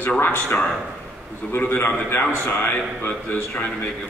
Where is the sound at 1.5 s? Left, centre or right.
Left.